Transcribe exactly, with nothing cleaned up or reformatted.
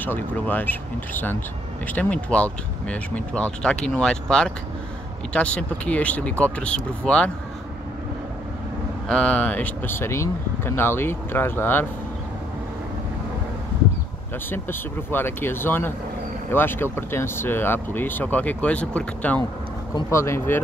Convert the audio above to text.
Ali por baixo, interessante. Este é muito alto, mesmo muito alto. Está aqui no Hyde Park e está sempre aqui este helicóptero a sobrevoar. Ah, este passarinho que anda ali, atrás da árvore. Está sempre a sobrevoar aqui a zona. Eu acho que ele pertence à polícia ou qualquer coisa, porque estão, como podem ver,